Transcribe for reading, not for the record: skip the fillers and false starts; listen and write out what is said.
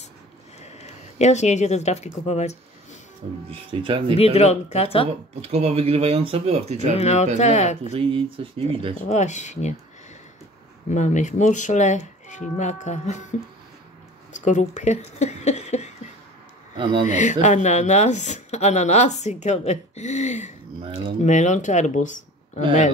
Ja już nie idzie te zdrawki kupować. No widzisz, w tej czarnej Biedronka, co? Podkowa wygrywająca była w tej czarnej perle, No tak. A tutaj jej coś nie widać. Właśnie. Mamy muszle, ślimaka, skorupie. Ananas też. Ananas, ananasy, melon. Melon czy arbuz? A, melon.